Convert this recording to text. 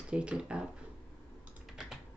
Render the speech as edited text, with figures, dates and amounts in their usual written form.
Take it up.